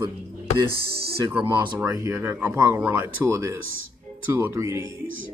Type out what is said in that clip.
For this Synchro monster right here, I'm probably gonna run like two of this, two or three of these.